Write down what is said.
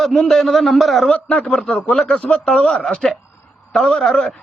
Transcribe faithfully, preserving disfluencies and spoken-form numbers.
ಮುಂದೆ ಏನದ ನಂಬರ್ ಅರವತ್ನಾಲ್ಕು ಬರ್ತದೆ, ಕುಲಕಸಬ ತಳವಾರ್ ಅಷ್ಟೇ. ತಳವಾರ್ ಅರ.